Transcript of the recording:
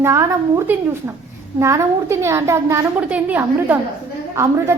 జ్ఞానమూర్తిని చూసినాం. జ్ఞానమూర్తిని అంటే ఆ జ్ఞానమూర్తి ఏంది? అమృతం. అమృత.